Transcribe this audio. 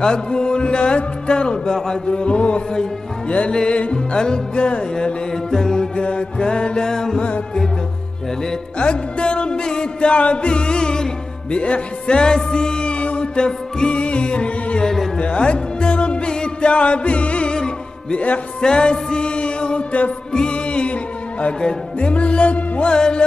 أقول أكتر بعد روحي، يا ليت ألقى، يا ليت ألقى كلامك ده، يا ليت أقدر بتعبيري بإحساسي وتفكيري، يا ليت أقدر بتعبيري بإحساسي وتفكيري أقدم لك ولو.